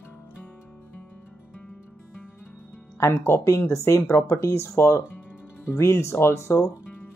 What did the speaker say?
I'm copying the same properties for wheels also.